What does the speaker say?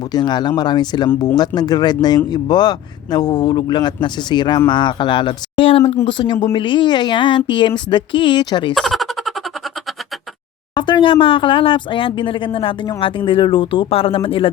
Buti nga lang marami silang bungat, nagre-red na yung iba. Nahuhulog lang at nasisira, mga kalalabs. Kaya naman kung gusto nyong bumili, ayan, PM is the key, charis. After nga, mga kalalabs, ayan, binalikan na natin yung ating niluluto para naman ilagay.